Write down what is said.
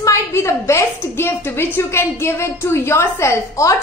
Might be the best gift which you can give it to yourself or